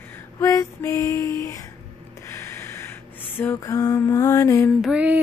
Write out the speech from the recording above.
With me. So come on and breathe.